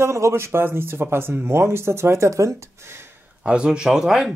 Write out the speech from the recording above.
Rubbelspaß nicht zu verpassen. Morgen ist der zweite Advent. Also schaut rein.